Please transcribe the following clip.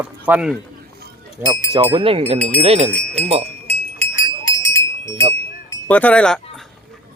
ฟันนี่ครับเจ้าเพิ่นยังอันนี้อยู่ได้นั่นเห็นบ่นี่ครับ เปิดเท่าไหร่ละ